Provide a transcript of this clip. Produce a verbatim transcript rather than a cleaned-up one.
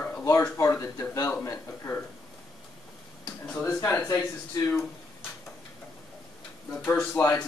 A large part of the development occurred. And so this kind of takes us to the first slide.